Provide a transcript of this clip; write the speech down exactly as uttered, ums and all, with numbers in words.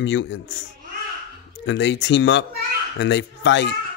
Mutants. And they team up and they fight.